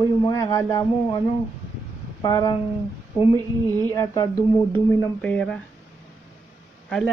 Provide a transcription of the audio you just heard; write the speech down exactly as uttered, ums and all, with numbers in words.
Yung mga akala mo, ano, parang umiihi at uh, dumudumi ng pera. Ala.